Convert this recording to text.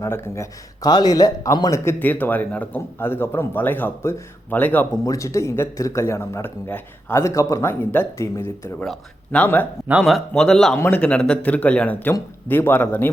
நடக்குங்க. காலையில் அம்மனுக்கு தீர்த்தவாரி நடக்கும். அதுக்கப்புறம் வளைகாப்பு முடிச்சுட்டு இங்கே திருக்கல்யாணம் நடக்குங்க. அதுக்கப்புறம் தான் இந்த தீமிதி திருவிழா. நாம் முதல்ல அம்மனுக்கு நடந்த திருக்கல்யாணத்தையும் தீபாராதனையும்.